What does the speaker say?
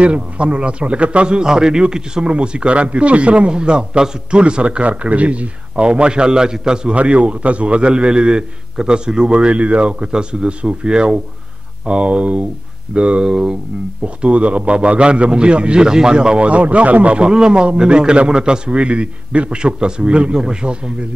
ډېر فن الاتر. لکه تاسو په ریډیو کې چې څومره موسیقاران تیر شوي، تاسو ټول سره کار کړی دی او ماشاءالله چې تاسو هر یو تاسو غزل ویلې دی، که تاسو لوبه ویلې ده او که تاسو د صوفیه او د پښتو دغه باباګان زمونږ چې دي، د رحمان بابا او د خوشحال بابا، د دې کلامونه تاسو ویلي دي، ډېر په شوق تاسو ویلي دي. بالکل په شوق هم ویلي.